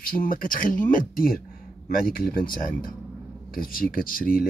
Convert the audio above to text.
ما كتخلي ما دير مع ديك البنت عندها، كتمشي كتشري.